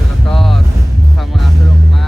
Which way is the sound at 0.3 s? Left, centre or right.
Centre.